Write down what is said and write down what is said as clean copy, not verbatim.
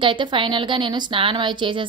అయితే ఫైనల్గా నేను స్నానం అవి చేసేసాను.